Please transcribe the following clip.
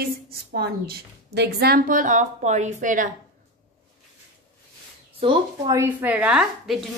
Is sponge, the example of Porifera. So Porifera, they do